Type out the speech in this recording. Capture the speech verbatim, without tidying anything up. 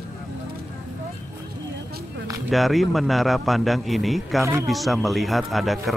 Dari menara pandang ini kami bisa melihat ada